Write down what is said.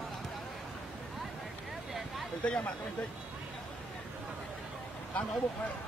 Bình tĩnh em ạ, bình tĩnh. Đang nói bụng đấy.